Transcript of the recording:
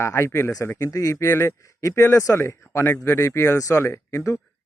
আইপিএলে চলে, কিন্তু ইপিএলে চলে, অনেক ইপিএল চলে, কিন্তু।